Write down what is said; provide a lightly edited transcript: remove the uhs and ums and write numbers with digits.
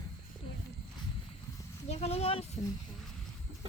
Geef van.